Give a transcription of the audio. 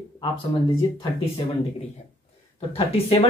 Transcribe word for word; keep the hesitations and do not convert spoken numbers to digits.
आप समझ लीजिए सैंतीस डिग्री है। तो सैंतीस।